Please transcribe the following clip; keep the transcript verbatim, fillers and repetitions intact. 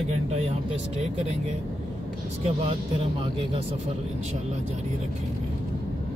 घंटा यहाँ पे स्टे करेंगे, उसके बाद फिर हम आगे का सफ़र इंशाल्लाह जारी रखेंगे।